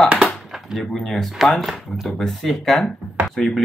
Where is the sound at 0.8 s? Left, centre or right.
Centre.